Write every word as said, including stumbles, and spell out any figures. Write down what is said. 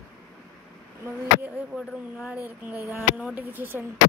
நம்ம வீடியோவே போடுற முன்னாடி இருக்குங்க. இதனால் நோட்டிஃபிகேஷன்.